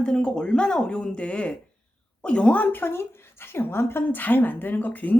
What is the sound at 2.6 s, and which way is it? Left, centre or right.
A woman's voice, left.